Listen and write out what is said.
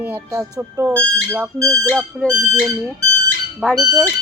একটা ছোট্ট ব্লগ নিয়ে, গোলাপ ফুলের ভিডিও নিয়ে। বাড়িতে।